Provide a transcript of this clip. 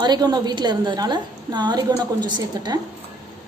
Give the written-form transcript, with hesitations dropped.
ஆரிகோனோ வீட்டில் இருந்ததுனால நான் ஆரிகோனோ கொஞ்சம் சேர்த்துட்டேன்.